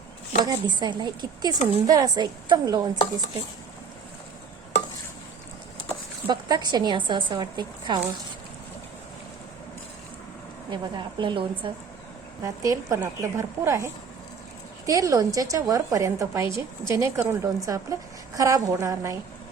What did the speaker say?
बघा, दिसायला किती सुंदर असं एकदम लोणचं दिसतंय. बघता क्षणी असं असं वाटते खावं. हे बघा आपलं लोणचं. तेल पण आपलं भरपूर आहे. तेल लोणच्याच्या वरपर्यंत पाहिजे, जेणेकरून लोणचं आपलं खराब होणार नाही.